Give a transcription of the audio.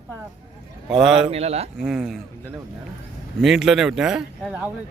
16 నెలల. మీ ఇంట్లోనే పుట్టినా?